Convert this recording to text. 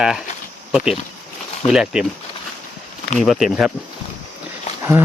บ่เต็ม มือแรกเต็ม นี่บ่เต็มครับ